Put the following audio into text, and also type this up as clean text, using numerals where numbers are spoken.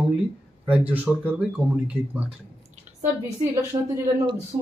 Strongly rajya sarkar bai communicate ma khlai. Sir, VC election to.